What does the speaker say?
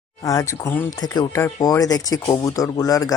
আজ ঘুম থেকে ওঠার পরে দেখছি কবুতরগুলার।